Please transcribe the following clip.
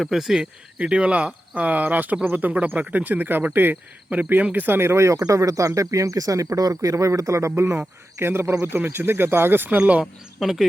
చెప్పేసి ఇటీవల రాష్ట్ర ప్రభుత్వం కూడా ప్రకటించింది. కాబట్టి మరి పిఎం కిసాన్ 21వ విడత అంటే పిఎం కిసాన్ ఇప్పటివరకు 20 విడతల డబ్బులను కేంద్ర ప్రభుత్వం ఇచ్చింది. గత ఆగస్టు నెలలో మనకు.